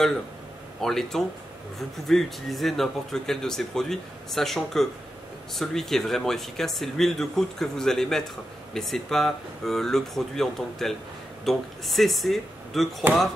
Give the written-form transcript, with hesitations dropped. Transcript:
En laiton, vous pouvez utiliser n'importe lequel de ces produits, sachant que celui qui est vraiment efficace, c'est l'huile de coude que vous allez mettre, mais c'est pas le produit en tant que tel. Donc cessez de croire.